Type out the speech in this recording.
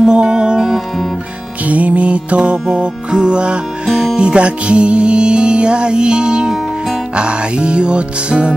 も君と僕は抱き合い、愛を紡。